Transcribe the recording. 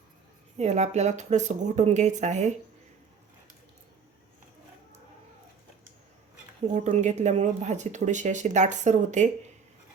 याला आपल्याला थोडंसं घोटून घ्यायचं आहे. घोटून घेतल्यामुळं भाजी थोडीशी अशी दाटसर होते.